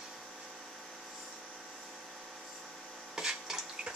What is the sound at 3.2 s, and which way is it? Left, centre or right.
Water, centre.